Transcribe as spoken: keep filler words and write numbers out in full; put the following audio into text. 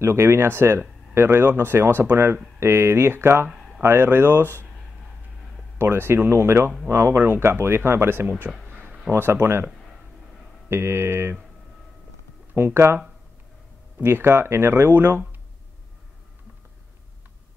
Lo que viene a ser R dos, no sé, vamos a poner eh, diez K a R dos, por decir un número. Vamos a poner un K, porque diez K me parece mucho. Vamos a poner eh, un K, diez K en R uno.